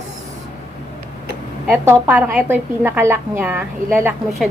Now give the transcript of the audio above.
Ito, parang ito yung pinakalock niya. Ilalak mo siya.